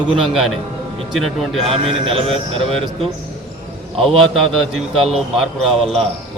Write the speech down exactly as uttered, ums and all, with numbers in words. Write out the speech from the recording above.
అనుగుణంగానే ఇచ్చినటువంటి హామీని నెరవే నెరవేరుస్తూ అవ్వాతాతల జీవితాల్లో మార్పు రావాలా.